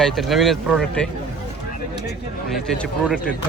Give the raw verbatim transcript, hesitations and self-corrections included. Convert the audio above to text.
काहीतरी नवीनच प्रोडक्ट आहे आणि त्याचे प्रोडक्ट आहेत.